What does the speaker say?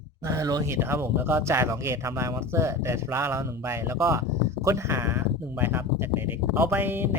โลหิตนะครับผมแล้วก็จ่าย2 gauge ทำลาย monster แต่พระเราหนึ่งใบ แล้วก็ค้นหาหนึ่งใบครับจากใน deck เอาไปไหน